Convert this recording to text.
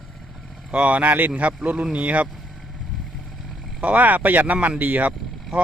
ก็น่าเล่นครับรถรุ่นนี้ครับ เพราะว่าประหยัดน้ำมันดีครับ